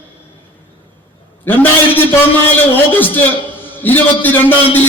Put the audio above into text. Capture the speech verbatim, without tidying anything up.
രണ്ടായിരത്തി പതിനാല് ഓഗസ്റ്റ് ഇരുപത്തിരണ്ടാം തീയതി.